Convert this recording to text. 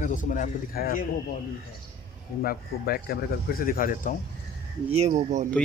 दोस्तों मैंने आपको दिखाया, ये वो बॉली है, मैं आपको बैक कैमरे का फिर से दिखा देता हूँ। ये वो बॉली। तो।